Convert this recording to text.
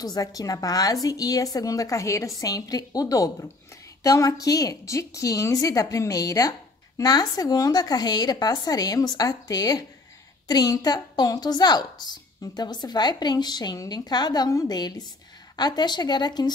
Aqui na base e a segunda carreira sempre o dobro. Então, aqui de 15 da primeira, na segunda carreira passaremos a ter 30 pontos altos. Então, você vai preenchendo em cada um deles até chegar aqui no